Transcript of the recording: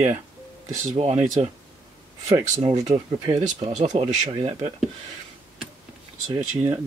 Yeah, this is what I need to fix in order to repair this part. So I thought I'd just show you that bit. So you actually